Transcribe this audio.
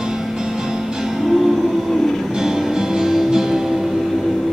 (no speech)